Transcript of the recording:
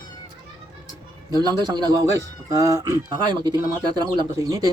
Ganun lang guys ang ginagawa ko guys. Pagka kakain, magtitingin ng mga tira-tirang ulam tapos iinitin.